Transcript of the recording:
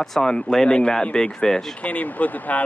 On landing that big fish. You can't even put the paddle.